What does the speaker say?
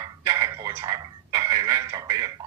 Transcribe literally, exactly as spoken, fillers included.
一係破產，一係咧就俾人。